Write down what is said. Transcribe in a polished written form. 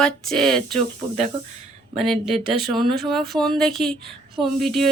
পাচ্ছে চোখ ফোক দেখো, মানে এটা অন্য সময় ফোন দেখি, ফোন ভিডিও।